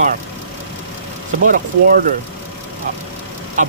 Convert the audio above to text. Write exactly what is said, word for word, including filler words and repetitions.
It's about a quarter, uh,